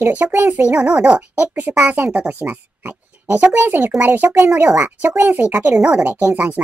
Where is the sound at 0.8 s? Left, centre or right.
Centre.